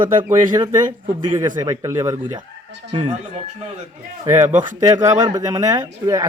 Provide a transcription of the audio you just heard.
কথা কয়ে সেটাতে খুব দিকে গেছে বাইকটা লিয়ে আবার ঘুরা। হ্যাঁ, বক্স থেকে আবার মানে।